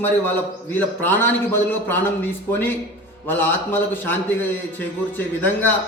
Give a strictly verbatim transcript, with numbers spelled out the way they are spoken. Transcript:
మరి వాళ్ళ వీళ్ళ ప్రాణానికి బదులుగా ప్రాణం తీసుకొని వాళ్ళ ఆత్మలకు శాంతి చేకూర్చే విధంగా.